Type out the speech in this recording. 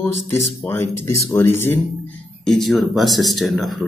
Suppose this point, this origin is your bus stand of